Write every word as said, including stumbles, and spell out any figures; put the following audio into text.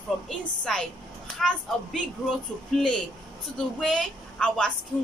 From inside has a big role to play to the way our skin.